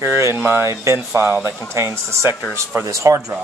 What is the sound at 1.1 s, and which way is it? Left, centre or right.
Speech, right.